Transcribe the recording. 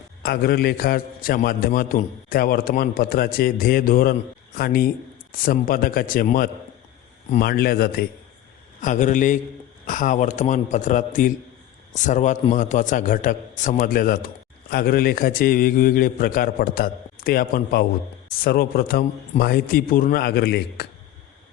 अग्रलेखाच्या माध्यमातून त्या वर्तमानपत्राचे ध्येय धोरण आणि संपादकाचे मत मांडले जाते. अग्रलेख हा वर्तमानपत्रातील सर्वात महत्त्वाचा घटक समजला जातो. अग्रलेखाचे वेगवेगळे प्रकार पडतात, ते आपण पाहू. सर्वप्रथम माहितीपूर्ण अग्रलेख.